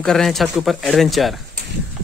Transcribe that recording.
कर रहे हैं छत के ऊपर एडवेंचर।